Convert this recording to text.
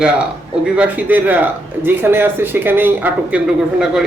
অভিবাসীদের যেখানে আছে সেখানেই আটক কেন্দ্র ঘোষণা করে।